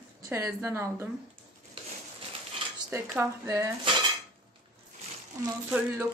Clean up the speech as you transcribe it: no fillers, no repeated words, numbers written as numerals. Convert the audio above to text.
Çerezden aldım. İşte kahve. Ondan sonra.